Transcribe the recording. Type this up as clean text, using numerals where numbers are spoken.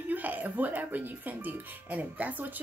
You have, whatever you can do. And if that's what